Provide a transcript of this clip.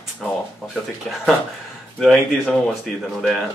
Ja, vad ska jag tycka? Det har hängt i sedan OS-tiden och det.